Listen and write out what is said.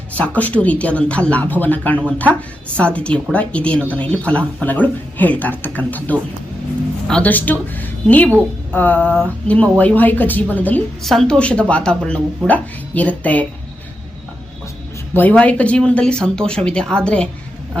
ಸಾಕಷ್ಟು ರೀತಿಯಾದಂಥ ಲಾಭವನ್ನು ಕಾಣುವಂಥ ಸಾಧ್ಯತೆಯು ಕೂಡ ಇದೆ ಅನ್ನೋದನ್ನು ಇಲ್ಲಿ ಫಲಾಫಲಗಳು ಹೇಳ್ತಾ ಇರ್ತಕ್ಕಂಥದ್ದು. ಆದಷ್ಟು ನೀವು ನಿಮ್ಮ ವೈವಾಹಿಕ ಜೀವನದಲ್ಲಿ ಸಂತೋಷದ ವಾತಾವರಣವೂ ಕೂಡ ಇರುತ್ತೆ. ವೈವಾಹಿಕ ಜೀವನದಲ್ಲಿ ಸಂತೋಷವಿದೆ, ಆದರೆ.